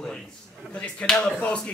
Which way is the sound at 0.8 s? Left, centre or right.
Centre.